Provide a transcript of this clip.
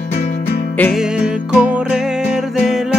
El correr de la